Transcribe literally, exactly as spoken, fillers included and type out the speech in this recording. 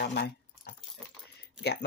My got my.